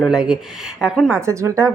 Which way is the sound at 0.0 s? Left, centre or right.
Centre.